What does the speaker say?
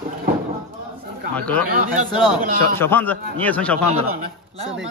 马哥，小胖子，你也成小胖子了。